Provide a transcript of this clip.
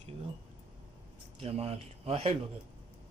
كده. جمال، حلو كده.